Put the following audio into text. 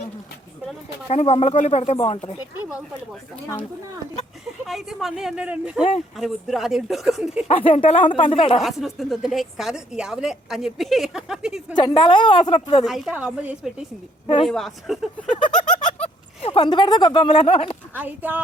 పిల్లలు ఉంటే కానీ బొమ్మల కోళ్ళు పెడితే బాగుంటది. పెట్టి భోగి పళ్ళు పోస్తాం. అయితే మా అన్నయ్య అన్నాడండి, అరే వద్దురా, అదేంటో ఉంది. అదేంటలా ఉంది పంది పేడ. వాసన వస్తుంది, వద్దులే, కాదు ఈ ఆవులే అని చెప్పి. చండాలే వాసన వస్తుంది అది. అయితే ఆ అమ్మ చేసి పెట్టేసింది, ఒరే వాసన. పంది పెడితే గొబ్బొమ్మలు అనమాట. అయితే.